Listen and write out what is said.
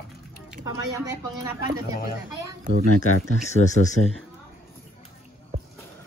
Pamayang teh penginapan. Baru naik ke atas sudah selesai.